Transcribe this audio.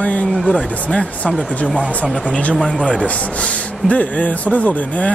円ぐらいですね。310万、320万円ぐらいです。で、それぞれね、